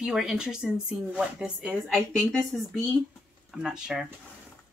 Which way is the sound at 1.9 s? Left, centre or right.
Centre.